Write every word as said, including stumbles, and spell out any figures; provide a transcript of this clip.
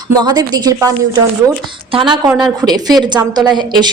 মহাদেব দিঘির পাড়, নিউটাউন রোড, থানা কর্নার ঘুরে ফের জামতলায় এসে।